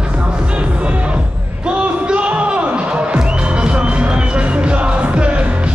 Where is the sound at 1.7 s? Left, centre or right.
Right.